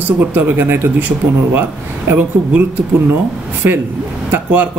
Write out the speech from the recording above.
করতে হবে কেন, এটা 215 বার, এবং খুব গুরুত্বপূর্ণ ফেল তাকওয়ার।